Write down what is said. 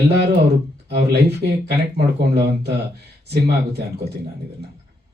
ಎಲ್ಲರೂ ಅವ್ರ ಲೈಫ್ಗೆ ಕನೆಕ್ಟ್ ಮಾಡ್ಕೊಳ್ಳೋ ಅಂತ ಸಿನಿಮಾ ಆಗುತ್ತೆ ಅನ್ಕೋತೀನಿ ನಾನು ಇದನ್ನು.